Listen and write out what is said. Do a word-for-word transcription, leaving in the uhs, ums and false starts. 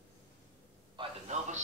By the nervous.